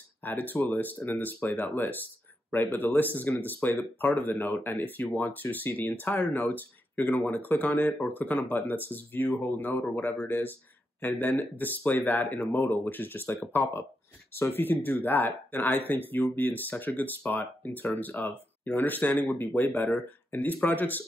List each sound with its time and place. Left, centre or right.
0.2 s speech: left